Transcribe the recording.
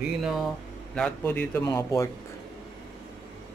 Rino, lahat po dito mga pork.